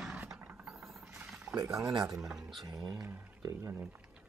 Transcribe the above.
Để gắn cái nào thì mình sẽ chỉ cho anh em.